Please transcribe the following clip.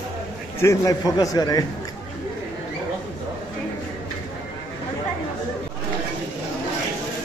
चेनलाई focus गरे।